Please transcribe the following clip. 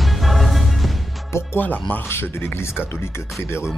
Pourquoi la marche de l'Église catholique crée des remous?